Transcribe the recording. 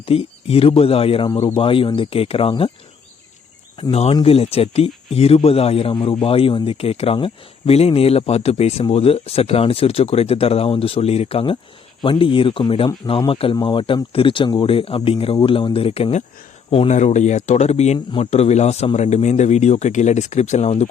20,000 ரூபாய் வந்து கேட்குறாங்க. 4,20,000 ரூபாய் வந்து கேட்குறாங்க. விலை நேரில் பார்த்து பேசும்போது சற்று அனுசரித்து குறைத்து தரதாக வந்து சொல்லியிருக்காங்க. வண்டி இருக்கும் இடம் நாமக்கல் மாவட்டம் திருச்செங்கோடு அப்படிங்கிற ஊரில் வந்து இருக்குங்க. ஓனருடைய தொடர்பு எண் மற்றும் விலாசம் ரெண்டுமே இந்த வீடியோக்கு கீழே டிஸ்கிரிப்ஷனில் வந்து.